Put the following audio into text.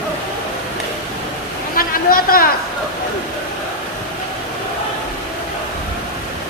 Aman, ambil atas.